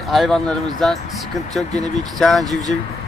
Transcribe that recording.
Hayvanlarımızdan sıkıntı yok. Yine bir iki tane civciv.